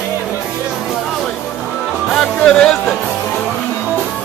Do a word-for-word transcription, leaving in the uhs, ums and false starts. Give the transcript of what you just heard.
How good is it?